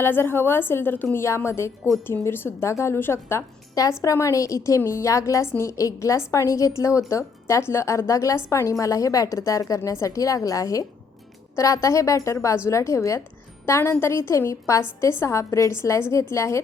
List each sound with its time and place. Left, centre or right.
0.0 s a woman's voice: left
4.0 s a woman's voice: left